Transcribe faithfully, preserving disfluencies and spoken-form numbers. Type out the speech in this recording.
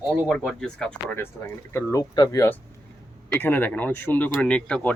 All over gorgeous কাজ করা ড্রেসটা দেখেন। এটা লুকটা ভিউয়ার্স, এখানে দেখেন অনেক সুন্দর করে নেকটা।